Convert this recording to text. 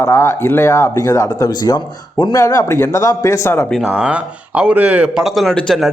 இல்லையா அப்படிங்கிறது அடுத்த விஷயம். உண்மையாலுமே அப்படி என்னதான் பேசார் அப்படின்னா, அவர் படத்தில் நடித்த